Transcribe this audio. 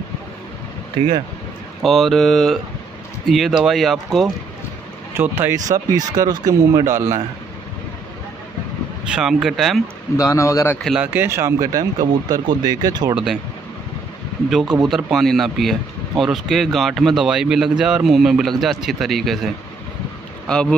ठीक है। और ये दवाई आपको चौथा हिस्सा पीस कर उसके मुंह में डालना है। शाम के टाइम दाना वगैरह खिला के शाम के टाइम कबूतर को दे के छोड़ दें, जो कबूतर पानी ना पिए, और उसके गांठ में दवाई भी लग जाए और मुंह में भी लग जाए अच्छी तरीके से। अब।